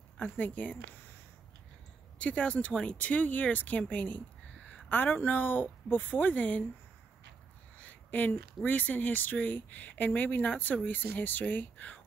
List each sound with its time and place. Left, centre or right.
0.2 s speech: left
2.1 s speech: centre
7.8 s a sound: left
8.6 s speech: left